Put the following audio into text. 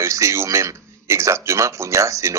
yo se yo menm egzakteman. Kounye a, se.